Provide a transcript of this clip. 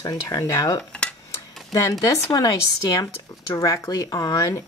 One turned out. Then this one I stamped directly on.